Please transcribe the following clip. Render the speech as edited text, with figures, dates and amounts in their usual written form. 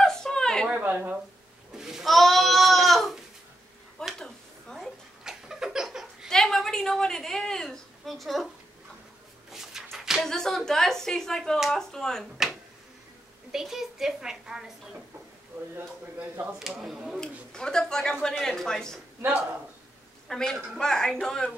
Last one. Don't worry about it, ho. Oh! What the fuck? Damn, I already know what it is. Me too. Because this one does taste like the last one. They taste different, honestly. What the fuck? I'm putting it twice. No. I mean, but I know it.